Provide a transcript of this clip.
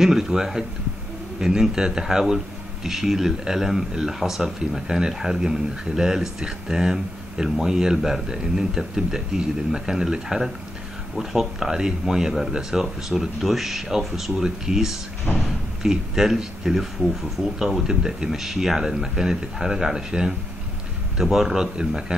نمرة واحد، ان انت تحاول تشيل الألم اللي حصل في مكان الحرق من خلال استخدام المية الباردة. ان انت بتبدأ تيجي للمكان اللي اتحرق وتحط عليه مية باردة، سواء في صورة دش أو في صورة كيس فيه تلج تلفه في فوطة وتبدأ تمشيه على المكان اللي اتحرق علشان تبرد المكان.